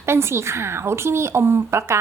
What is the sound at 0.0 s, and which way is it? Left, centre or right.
A woman's voice, right.